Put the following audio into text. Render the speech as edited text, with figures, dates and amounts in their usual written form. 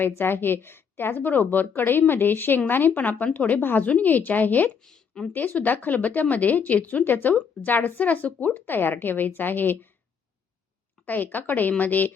आहे. त्याचबरोबर कढईमध्ये शेंगदाणे पण आपण थोडे भाजून घ्यायचे आहेत आणि ते सुद्धा खलबत्त्यामध्ये चेचून त्याचं जाडसर असं कूट तयार ठेवायचं आहे. आता एका कढईमध्ये.